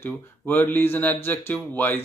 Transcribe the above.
Worldly is an adjective, wise.